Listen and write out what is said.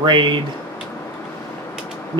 Raid.